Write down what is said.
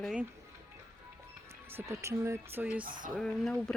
Zobaczymy, co jest na ubraniu.